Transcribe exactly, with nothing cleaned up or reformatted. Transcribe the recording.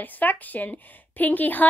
Satisfaction, Pinkie.